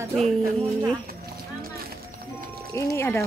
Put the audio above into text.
Nih, ini ada.